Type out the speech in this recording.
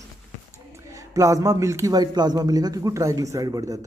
Plasma milky white plasma मिलेगा क्योंकि triglyceride बढ़ जाता है।